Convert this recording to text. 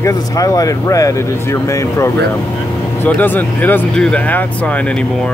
Because it's highlighted red, it is your main program. So it doesn't do the at sign anymore.